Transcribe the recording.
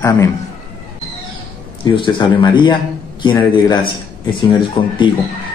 Amén. Dios te salve María, llena eres de gracia, el Señor es contigo.